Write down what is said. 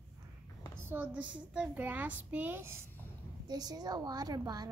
So this is the grass base. This is a water bottle.